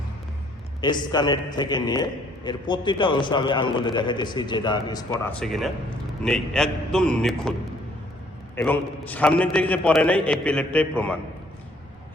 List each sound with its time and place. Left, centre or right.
0.8 s a man's voice: centre
8.5 s a man's voice: centre